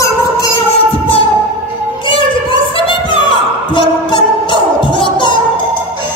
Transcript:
我加我一步，加一步什么步？关公倒拖刀。